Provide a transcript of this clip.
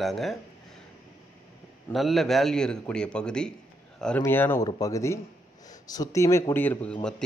நல்ல வேல்யூ இருக்கக்கூடிய பகுதி, அருமையான ஒரு பகுதி. சுற்றியுமே குடியிருப்புக்கு மத்திய.